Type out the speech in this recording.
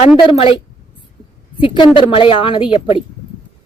கந்தர் மலை சிக்கந்தர் மலை ஆனது எப்படி?